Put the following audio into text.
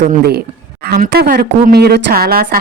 అంతవరకు మీరు చాలా.